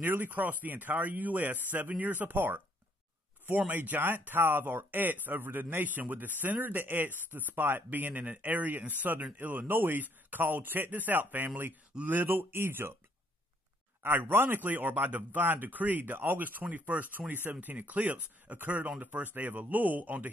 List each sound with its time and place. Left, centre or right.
0.0 s speech: right
12.3 s speech: right
14.3 s speech: right